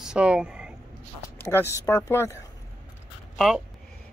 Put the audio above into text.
So I got the spark plug out.